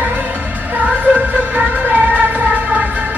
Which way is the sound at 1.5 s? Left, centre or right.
Right.